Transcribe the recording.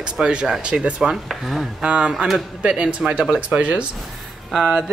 Exposure, actually, this one. I'm a bit into my double exposures.